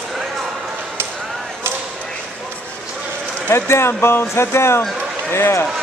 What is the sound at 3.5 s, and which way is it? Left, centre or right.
Speech, left.